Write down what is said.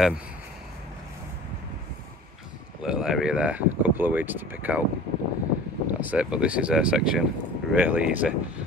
Little area there, a couple of weeds to pick out. That's it, but this is her section, really easy.